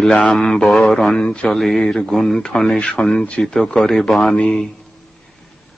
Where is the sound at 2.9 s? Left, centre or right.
Centre.